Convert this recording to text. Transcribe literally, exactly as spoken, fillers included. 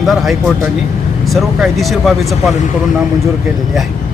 हायकोर्टाने सर्व कायदेशीर बाबीचं पालन करून नामंजूर केलेले आहे.